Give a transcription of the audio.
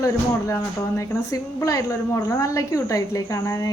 ഒരു മോഡലാണ് കേട്ടോ വന്നേക്കണത്. സിമ്പിളായിട്ടുള്ളൊരു മോഡലാണ്, നല്ല ക്യൂട്ടായിട്ടില്ലേ കാണാനായിട്ട്.